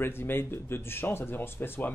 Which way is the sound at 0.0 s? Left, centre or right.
Left.